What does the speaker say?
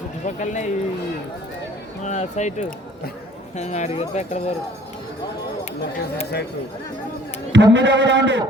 చుట్టుపక్కలనే ఈ మన సైటు అడిగితే ఎక్కడ పోరు. 9వ రౌండ్.